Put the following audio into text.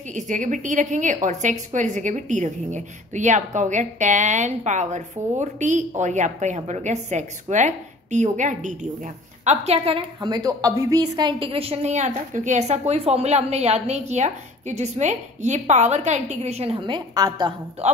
इस जगह भी टी रखेंगे और सेक्स स्क्वायर इस जगह भी टी रखेंगे, तो ये आपका हो गया tan power 4t और ये आपका यहाँ पर हो गया sec square T हो गया, dt हो गया। अब क्या करें, हमें तो अभी भी इसका इंटीग्रेशन नहीं आता क्योंकि ऐसा कोई फॉर्मूला हमने याद नहीं किया कि जिसमें ये पावर का इंटीग्रेशन हमें आता हो। तो अब